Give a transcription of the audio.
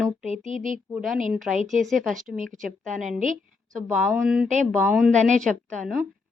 ప్రతిదీ కూడా నేను ట్రై చేసి ఫస్ట్ మీకు చెప్తానండి. సో బాగుంటే బాగుందనే చెప్తాను.